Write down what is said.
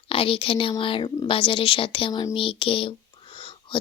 আর এখানে আমার বাজারের সাথে আমার মেয়েকে।